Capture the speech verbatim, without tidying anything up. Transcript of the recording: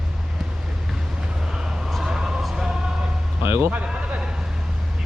아이고.